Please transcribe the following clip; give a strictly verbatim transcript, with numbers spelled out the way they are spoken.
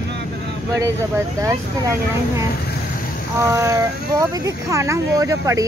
बड़े ज़बरदस्त लग रहे हैं। और वो भी दिखाना, वो जो पड़ी।